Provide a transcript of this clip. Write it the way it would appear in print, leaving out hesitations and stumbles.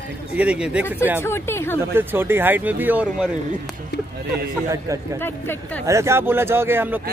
ये देखिए, देख सकते हैं आप, छोटे हम। सबसे छोटी हाइट में भी और उम्र में भी। अरे। Cut, cut, cut. Cut, cut, cut. अच्छा, क्या बोलना चाहोगे हम लोग?